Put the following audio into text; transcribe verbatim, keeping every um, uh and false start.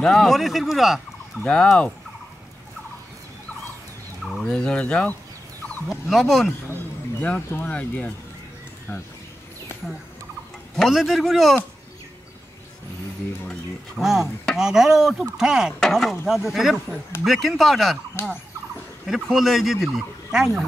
মরিচের গুঁড়া। দাও, জোরে জোরে দাও। লবণ। দাও তোমার আইডিয়া। হ্যাঁ, হলুদের গুঁড়ো। হ্যাঁ ধরো, ওটুক থাক, ধরো। এটা বেকিং পাউডার। হ্যাঁ, এটা ফুল এই দিয়ে দিলি। তাই না?